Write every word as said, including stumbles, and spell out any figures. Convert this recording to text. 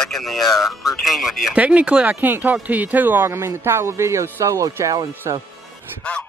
In the uh, routine with you. Technically, I can't talk to you too long. I mean, the title of the video is Solo Challenge, so. No.